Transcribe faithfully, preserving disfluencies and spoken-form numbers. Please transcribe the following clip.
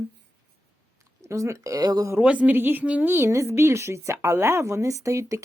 Ну, розмір їхній ні, не збільшується, але вони стають такі.